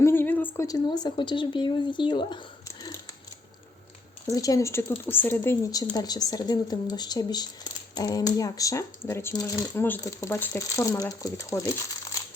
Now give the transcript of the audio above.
Мені він лоскоче носа, хоче, щоб я його з'їла. Звичайно, що тут у середині, чим далі всередину, тим воно ще більш м'якше. До речі, можете тут побачити, як форма легко відходить.